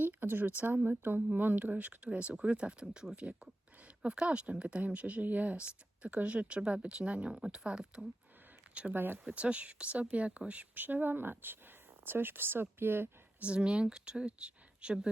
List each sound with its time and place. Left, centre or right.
0.0 s speech: right
2.0 s speech: right
8.9 s speech: right
9.3 s speech: right
10.8 s speech: right
13.4 s speech: right